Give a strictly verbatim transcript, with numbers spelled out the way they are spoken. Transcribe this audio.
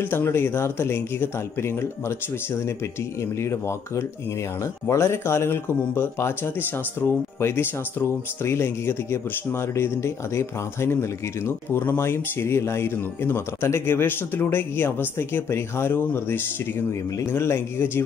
തങ്ങളുടെ യഥാർത്ഥ ലൈംഗിക താല്പര്യങ്ങൾ മറച്ചുവെച്ചതിനെപ്പറ്റി എമിലിയുടെ വാക്കുകൾ ഇങ്ങനെയാണ്. വളരെ കാലങ്ങൾക്ക് മുമ്പ് പാശ്ചാത്യ ശാസ്ത്രവും വൈദ്യശാസ്ത്രവും സ്ത്രീ ലൈംഗികതയ്ക്ക് പുരുഷന്മാരുടേതിന്റെ അതേ പ്രാധാന്യം നൽകിയിരുന്നു. പൂർണ്ണമായും ശരിയല്ലായിരുന്നു എന്ന് മാത്രം. തന്റെ ഗവേഷണത്തിലൂടെ ഈ അവസ്ഥയ്ക്ക് പരിഹാരവും നിർദ്ദേശിച്ചിരിക്കുന്നു എമിലി. നിങ്ങൾ ലൈംഗിക ജീവിതം